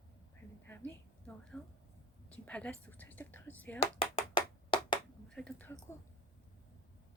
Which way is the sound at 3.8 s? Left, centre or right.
Centre.